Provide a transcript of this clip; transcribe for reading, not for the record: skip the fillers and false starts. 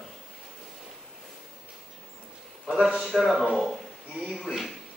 私からの EV。